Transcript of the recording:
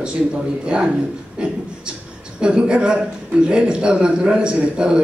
120 años. En realidad el estado natural es el estado de